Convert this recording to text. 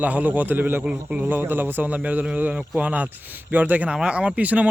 লা হাওলা ওয়ালা কুওয়াতা ইল্লা বিল্লাহ, কুল কুল হুয়াল্লাহু আহাদ, আল্লাহু সামাদ, লাম ইয়ালিদ ওয়ালাম ইউলাদ, ওয়ালাম ইয়াকুল লাহু কুফুয়ান আহাদ। ভিউয়ার্স দেখেন, আমার পিছনে।